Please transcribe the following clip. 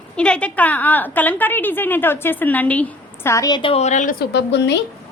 ఇదైతే కలంకారీ డిజైన్ అయితే వచ్చేసిందండి. శారీ అయితే ఓవరాల్గా సూపర్గా ఉంది.